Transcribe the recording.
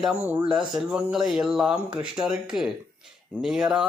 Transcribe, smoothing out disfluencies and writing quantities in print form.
உள்ள செல்வங்களை எல்லாம் கிருஷ்ணருக்கு நிகராக.